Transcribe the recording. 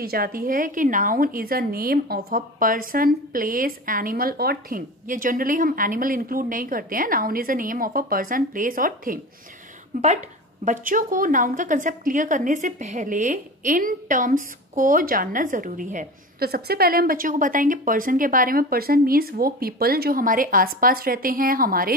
जाती है कि noun is a name of a person, place, animal और थिंग। ये जनरली हम एनिमल इंक्लूड नहीं करते हैं। Noun is a name of a person, place और थिंग। बट बच्चों को नाउन का कंसेप्ट क्लियर करने से पहले इन टर्म्स को जानना जरूरी है। तो सबसे पहले हम बच्चों को बताएंगे पर्सन के बारे में। पर्सन मीन्स वो पीपल जो हमारे आसपास रहते हैं, हमारे।